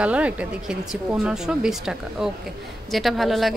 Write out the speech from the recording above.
Colour একটা দেখিয়ে দিচ্ছি, 1520 টাকা। ওকে, যেটা ভালো লাগে।